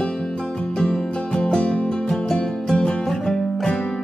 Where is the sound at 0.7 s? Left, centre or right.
Left.